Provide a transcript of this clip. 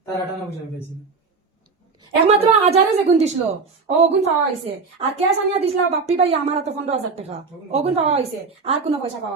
তার আটানা পয়সা আমি পাইছি না। একমাত্র হাজারে যেগুন দিছিল, ও ওগুন পাওয়া হয়েছে। আর ক্যাশ আনিয়া দিছিল বাপ্পি ভাই আমার হাতে 15,000 টাকা, ওগুন পাওয়া হয়েছে, আর কোনো পয়সা পাওয়া।